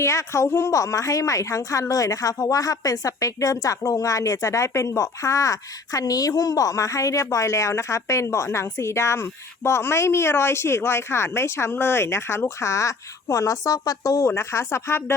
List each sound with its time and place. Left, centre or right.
0.0 s a woman's voice: left
14.3 s speech: left